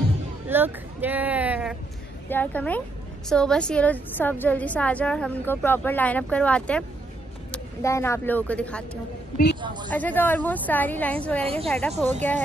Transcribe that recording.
Look, they are coming. So बस ये लोग सब जल्दी से आ जाओ और हम इनको proper line up करवाते हैं, then आप लोगों को दिखाती हूँ। अच्छा, तो ऑलमोस्ट सारी लाइंस वगैरह के सेटअप हो गया है।